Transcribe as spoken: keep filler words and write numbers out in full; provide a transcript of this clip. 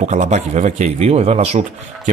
Από Καλαμπάκη βέβαια και οι δύο. Εδώ ένα σουτ και